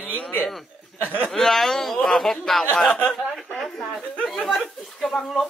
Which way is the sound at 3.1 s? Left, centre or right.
Centre.